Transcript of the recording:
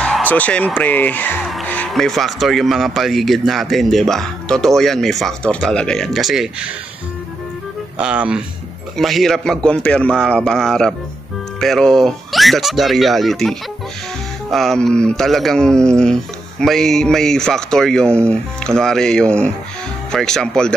So, syempre, may factor yung mga paligid natin, 'di ba? Totoo yan, may factor talaga yan. Kasi mahirap mag-compare, mga kapangarap. Pero that's the reality. Talagang may factor yung kunwari yung, for example,